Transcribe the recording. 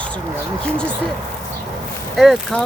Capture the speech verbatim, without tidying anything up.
Karıştırmayalım. İkincisi, evet.